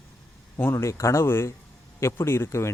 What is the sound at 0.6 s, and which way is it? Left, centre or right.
Speech, left.